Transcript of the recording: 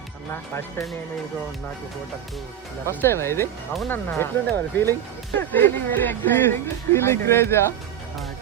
అన్న, first time నేను ఇదిగో నాకు hotel. First time ఇది? అవునన్నా. ఎట్లుండే మరి feeling? Feeling very exciting. Feeling క్రేజా?